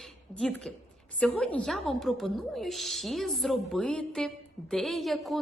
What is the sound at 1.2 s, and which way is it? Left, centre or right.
A woman's voice, centre.